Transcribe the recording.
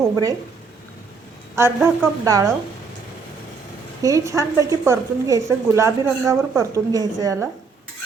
खोबरे, अर्धा कप डाळ. हे छानपैकी परतून घ्यायचं, गुलाबी रंगावर परतून घ्यायचं याला.